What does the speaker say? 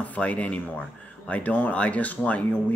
Fight anymore. I don't. I just want, you know, we.